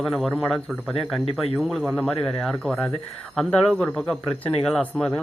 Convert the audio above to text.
வருமாடான்னு சொல்லிட்டு பார்த்தீங்கன்னா கண்டிப்பாக இவங்களுக்கு வந்த மாதிரி வேறு யாருக்கும் வராது. அந்த அளவுக்கு ஒரு பக்கம் பிரச்சனைகள் அசம்பாவிதங்கள்.